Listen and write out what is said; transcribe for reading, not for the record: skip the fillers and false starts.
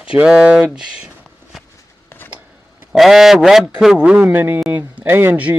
Judge. Rod Carew Mini, ANG.